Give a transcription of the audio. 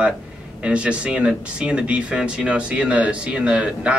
And it's just seeing the defense, you know, seeing the not.